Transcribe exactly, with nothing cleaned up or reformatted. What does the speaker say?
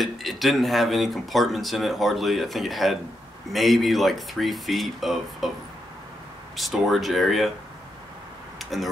It, it didn't have any compartments in it hardly. I think it had maybe like three feet of, of storage area, and the